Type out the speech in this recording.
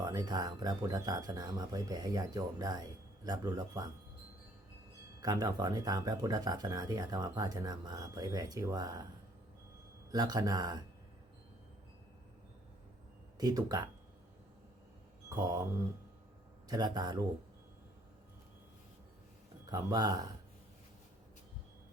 อนในทางพระพุทธศาสนามาเผยแผ่ให้ญาติโยมได้รับรู้รับฟัง คำสั่งสอนในทางพระพุทธศาสนาที่อาตมาภาพจะนำมาเผยแผ่ชื่อว่า ลัคนา ทิตุกะ ของ ชลตารูป คำว่า